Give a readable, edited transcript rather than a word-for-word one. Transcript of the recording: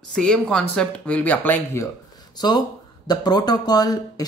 Same concept we will be applying here. So the protocol